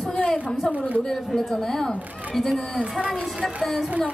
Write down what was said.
소녀의 감성으로 노래를 불렀잖아요. 이제는 사랑이 시작된 소녀.